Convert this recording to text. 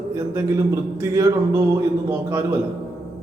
എന്തെങ്കിലും വൃത്തികേടുണ്ടോ എന്ന് നോക്കാനുമല്ല.